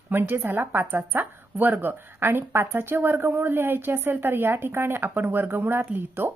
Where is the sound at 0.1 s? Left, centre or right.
Right.